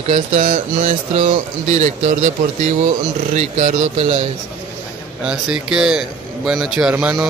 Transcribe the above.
Acá está nuestro director deportivo Ricardo Peláez. Así que, bueno, chivarmanos.